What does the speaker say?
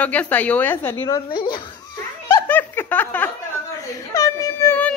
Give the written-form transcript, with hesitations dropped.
Creo que hasta yo voy a salir ordeñada. A mí me van